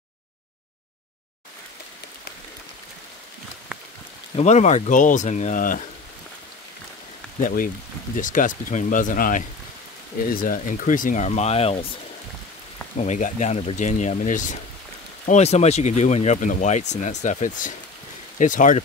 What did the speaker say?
And one of our goals that we've discussed between Buzz and I is increasing our miles when we got down to Virginia. I mean, there's only so much you can do when you're up in the whites and that stuff. It's hard to